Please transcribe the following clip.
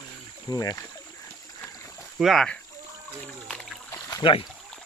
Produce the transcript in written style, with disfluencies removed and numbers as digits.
นี่ไง ว้า เฮ้ย